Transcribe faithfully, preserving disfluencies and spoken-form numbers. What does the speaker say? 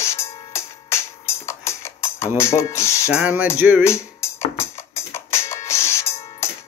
I'm about to shine my jewelry.